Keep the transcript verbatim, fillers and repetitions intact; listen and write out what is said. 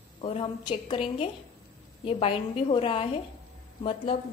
और हम चेक करेंगे, ये बाइंड भी हो रहा है, मतलब।